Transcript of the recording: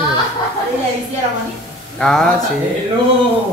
Y le hiciera bonito. Ah, sí.